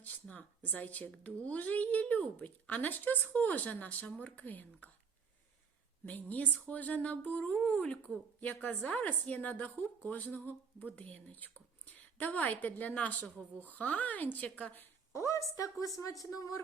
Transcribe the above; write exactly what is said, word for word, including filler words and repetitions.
Смачна. Зайчик дуже її любить. А на що схожа наша морквинка? Мені схожа на бурульку, яка зараз є на даху кожного будиночку. Давайте для нашого вуханчика ось таку смачну морквинку.